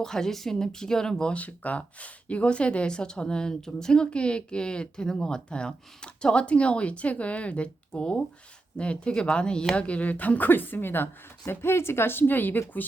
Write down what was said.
가질 수 있는 비결은 무엇일까? 이것에 대해서 저는 좀 생각하게 되는 것 같아요. 저 같은 경우 이 책을 냈고, 네, 되게 많은 이야기를 담고 있습니다. 네, 페이지가 심지어 290.